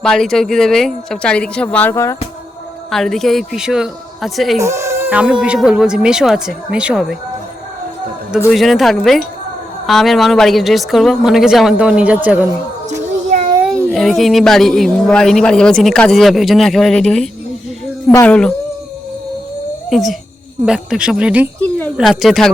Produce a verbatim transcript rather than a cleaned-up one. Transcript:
বাড়ি চৌকি দেবে, সব চারিদিকে সব বার করা। আর এদিকে এই পিসো আছে, এই আমি পিসো বল বলছি, মেশো আছে, মেশো হবে, তো দুইজনে থাকবে। আমি আর মানু বাড়ি গিয়ে ড্রেস করবো। মানুকে যেমন তেমন নিয়ে যাচ্ছে এখন। এদিকে ইনি বাড়ি, এই বাড়ি ইনি বাড়ি যাবে, ইনি কাজে যাবে, ওই জন্য একেবারে রেডি হয়ে বার হলো। এই যে ব্যাগ ট্যাগ সব রেডি, রাত্রে থাকবে।